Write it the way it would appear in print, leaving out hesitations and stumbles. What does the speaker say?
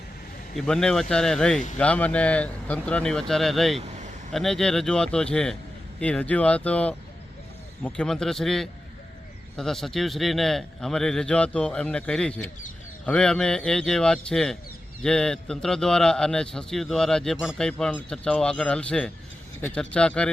એ બંને વચારે રહી, ગામ અને તંત્રની વચારે રહી અને જે રજૂઆતો છે એ રજૂઆતો મુખ્યમંત્રીશ્રી તથા સચિવશ્રીને અમારી રજૂઆતો એમને કરી છે. હવે અમે એ જે વાત છે, જે તંત્ર દ્વારા અને સચિવ દ્વારા જે પણ કંઈ પણ ચર્ચાઓ આગળ હલશે તે ચર્ચા કરી.